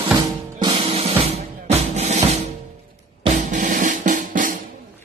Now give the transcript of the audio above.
(no speech)